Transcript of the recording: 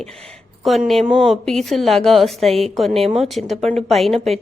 కొన్నేమో పీసుల్లాగా వస్తాయి, కొన్నేమో చింతపండు పైన.